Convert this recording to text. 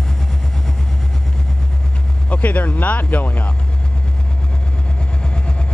Okay, they're not going up.